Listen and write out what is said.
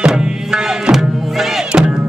(no speech)